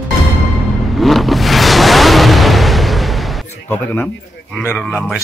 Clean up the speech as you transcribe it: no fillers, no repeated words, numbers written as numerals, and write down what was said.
तपाईँको नाम? मेरो नाम।